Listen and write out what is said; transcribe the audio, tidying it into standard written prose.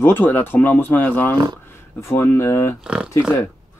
Virtueller Trommler, muss man ja sagen, von TXL.